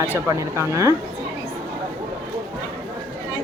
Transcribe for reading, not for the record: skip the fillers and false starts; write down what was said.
Matchup பண்ணியிருக்காங்க.